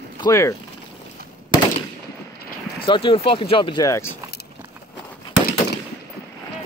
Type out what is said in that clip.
Clear. Start doing fucking jumping jacks.